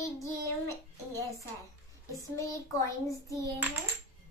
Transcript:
ये गेम ऐसा है, इसमें ये कॉइन्स दिए हैं।